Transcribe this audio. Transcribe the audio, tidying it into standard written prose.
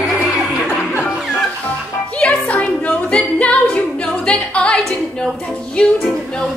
Yes, I know that now you know that I didn't know that you didn't know.